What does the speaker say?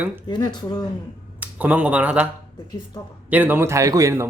얘네 둘은 고만고만하다. 네, 비슷하다. 얘는 너무 달고 얘는 너무.